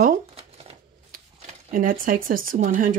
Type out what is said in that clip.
And that takes us to 100.